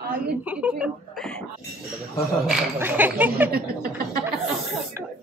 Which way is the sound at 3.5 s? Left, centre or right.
Right.